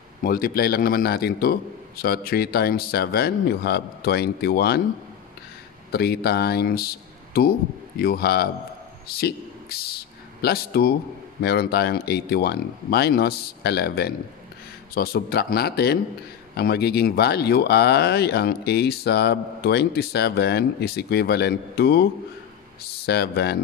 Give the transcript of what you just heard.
Multiply lang naman natin to. So 3 times 7, you have 21. 3 times 2, you have 6. Plus 2, meron tayong 81. Minus 11. So subtract natin. Ang magiging value ay ang A sub 27 is equivalent to 7.